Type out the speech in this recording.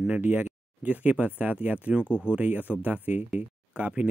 निर्णय लिया, जिसके पश्चात यात्रियों को हो रही असुविधा से काफ़ी।